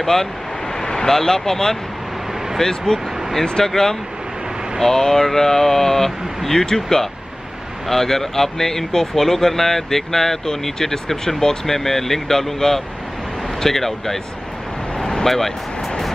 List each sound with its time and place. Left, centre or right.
0.0 s speech: centre
15.0 s vehicle: left
15.2 s speech: centre